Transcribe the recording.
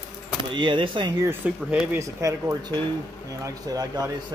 But yeah, this thing here is super heavy. It's a category 2, and like I said, I got it.